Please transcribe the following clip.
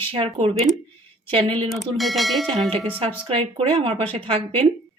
Share করবেন। চ্যানেলে নতুন হয়ে থাকলে চ্যানেলটাকে সাবস্ক্রাইব করে আমার পাশে থাকবেন।